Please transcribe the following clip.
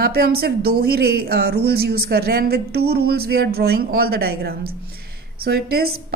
यहाँ पे हम सिर्फ दो ही रूल्स यूज कर रहे हैं and with two rules we are drawing all the diagrams. So it is.